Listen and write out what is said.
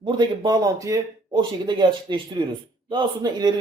Buradaki bağlantıyı o şekilde gerçekleştiriyoruz. Daha sonra ileri.